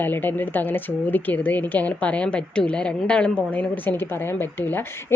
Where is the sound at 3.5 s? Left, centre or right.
Left.